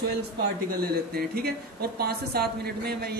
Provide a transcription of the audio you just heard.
12 particle ले लेते हैं, ठीक है। और 5 से 7 मिनट में।